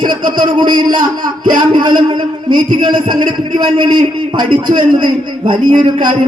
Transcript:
അച്ചടക്കത്തോടു കൂടിയുള്ള ക്യാമ്പുകളും മീറ്റിങ്ങുകളും സംഘടിപ്പിക്കുവാൻ വേണ്ടി പഠിച്ചു എന്നത് വലിയൊരു കാര്യം.